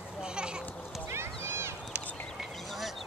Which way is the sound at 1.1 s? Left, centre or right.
Right.